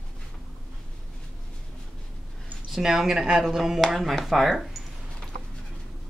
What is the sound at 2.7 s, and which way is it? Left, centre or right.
Speech, centre.